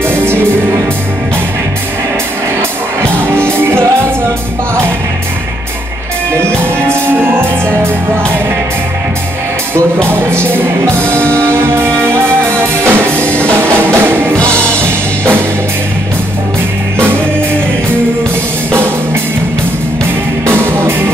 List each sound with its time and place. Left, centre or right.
0.0 s music: right
3.2 s music: right
6.3 s music: right
10.0 s music: right
20.4 s music: right